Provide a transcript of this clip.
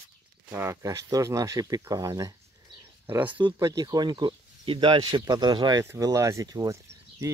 Так, а что же наши пеканы? Растут потихоньку и дальше продолжают вылазить. Вот.